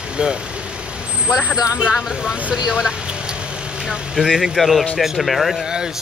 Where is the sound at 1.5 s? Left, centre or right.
Right.